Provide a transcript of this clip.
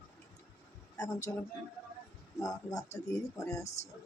এখন চলো বাবাকে ভাতটা দিয়ে দিই, পরে আসছি।